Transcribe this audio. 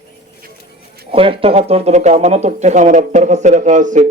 কয়েক টাকা তোর দরকার, আমানতর টাকা আমার আব্বার কাছে রাখা আছে।